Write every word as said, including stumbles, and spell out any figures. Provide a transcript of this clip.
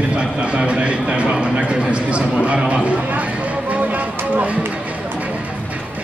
Päättää päivältä erittäin vahvan näköisesti, samoin Arala.